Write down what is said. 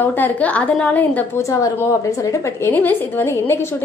டவுட்டா இருக்கு, அதனால இந்த பூஜா வருமோ அப்படின்னு சொல்லிட்டு. பட் எனிவேஸ் இது வந்து இன்னைக்கு ஷூட்டிங்.